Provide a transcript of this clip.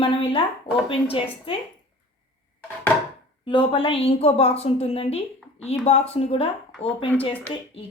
మనం ఇలా ఓపెన్ చేస్తే లోపల ఇంకో బాక్స్ ఉంటుందండి. ఈ బాక్స్ని కూడా ఓపెన్ చేస్తే.